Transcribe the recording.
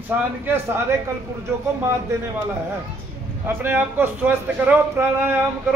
इंसान के सारे कलपुर्जों को मात देने वाला है। अपने आप को स्वस्थ करो, प्राणायाम करो।